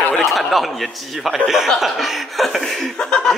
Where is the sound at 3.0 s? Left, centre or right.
Centre.